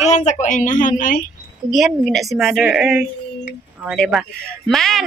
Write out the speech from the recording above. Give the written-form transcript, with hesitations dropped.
Kugihan sa ko inahan ay. Kugihan mo gina si Mother Earth. Oh, diba? Man,